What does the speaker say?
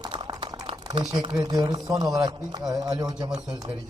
Teşekkür ediyoruz. Son olarak Ali Hocama söz vereceğim.